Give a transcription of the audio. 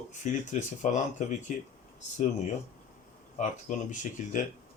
Filtresi falan tabii ki sığmıyor. Artık onu bir şekilde.